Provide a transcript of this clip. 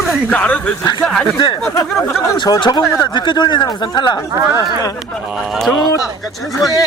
안 해도 되지. 아니, 근데 저분보다 늦게 돌리는 사람 우선 탈락. 저분보다.